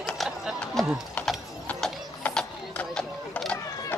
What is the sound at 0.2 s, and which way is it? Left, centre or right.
Run, centre.